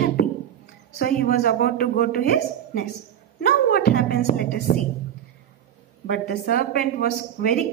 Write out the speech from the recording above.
Happy. So he was about to go to his nest. Now what happens? Let us see. But the serpent was very